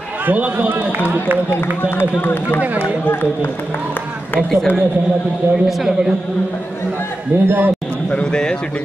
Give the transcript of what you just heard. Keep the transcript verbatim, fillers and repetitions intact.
जोरात मारलेला चेंडू कव्हरच्या दिशेने चांगल्या क्षेत्ररक्षण पाहायला मिळतंय ते अष्टपैलू या संघातील खेळाडू यांच्याकडून निर्धाव. तर उद्या या शूटिंग.